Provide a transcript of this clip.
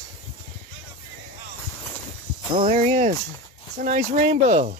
Oh, there he is. It's a nice rainbow.